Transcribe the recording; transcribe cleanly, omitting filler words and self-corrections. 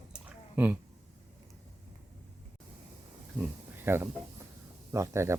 อืม นะครับ ลอดใต้สะ